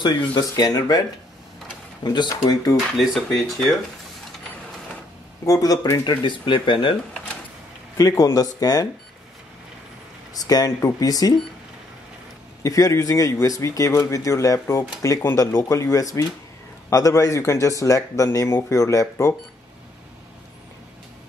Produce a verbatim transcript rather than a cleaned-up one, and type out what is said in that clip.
Also use the scanner bed. I'm just going to place a page here. Go to the printer display panel, click on the scan, scan to P C. If you are using a U S B cable with your laptop, click on the local U S B. Otherwise, you can just select the name of your laptop.